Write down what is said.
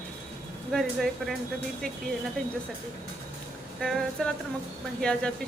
घरी जाईपर्यंत मीच एकटी आहे ना त्यांच्यासाठी. तर चला तर मग ह्या ज्या.